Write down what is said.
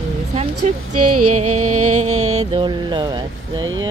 인삼축제에 놀러 왔어요.